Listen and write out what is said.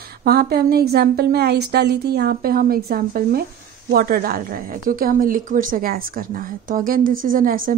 वहाँ पे हमने एग्जाम्पल में आइस डाली थी, यहाँ पे हम एग्जाम्पल में वाटर डाल रहे हैं क्योंकि हमें लिक्विड से गैस करना है। तो again this is an